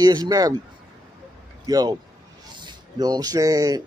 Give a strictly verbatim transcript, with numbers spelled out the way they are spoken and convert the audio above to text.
Years married. Yo, you know what I'm saying?